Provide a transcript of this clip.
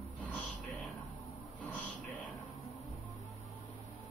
Snap. Snap.